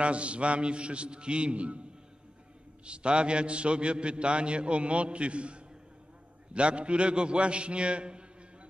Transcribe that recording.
Wraz z wami wszystkimi stawiać sobie pytanie o motyw, dla którego właśnie